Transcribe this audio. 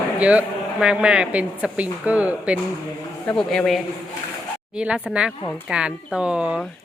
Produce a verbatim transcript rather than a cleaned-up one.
เยอะมาก ๆ เป็นสปริงเกอร์ เป็น ระบบแอร์แวร์ นี่ลักษณะของการต่อ